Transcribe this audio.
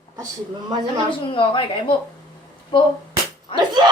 다시 마지막. 안 내면 거 가위바위보. 보. 나이스!